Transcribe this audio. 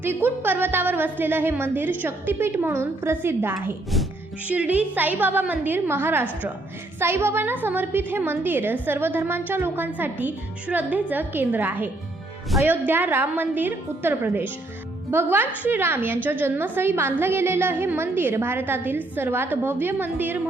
त्रिकूट पर्वतावर वसलेलं हे मंदिर शक्तिपीठ म्हणून प्रसिद्ध आहे. शिर्डी साईबाबा मंदिर, महाराष्ट्र. साईबाबांना समर्पित हे मंदिर सर्व धर्मांच्या लोकांसाठी श्रद्धेचं केंद्र आहे. अयोध्या राम मंदिर, उत्तर प्रदेश. भगवान श्रीराम यांच्या जन्मस्थळी बांधलं गेलेलं हे मंदिर भारतातील सर्वात भव्य मंदिर.